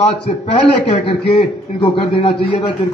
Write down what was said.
आज से पहले कह करके इनको कर देना चाहिए था।